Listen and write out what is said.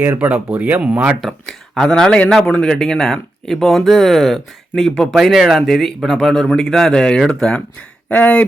ஏற்படக்கூடிய மாற்றம். அதனால் என்ன பண்ணுன்னு கேட்டிங்கன்னா, இப்போ வந்து இன்றைக்கி இப்போ 17ஆம் தேதி, இப்போ நான் 11 மணிக்கு தான் இதை எடுத்தேன்.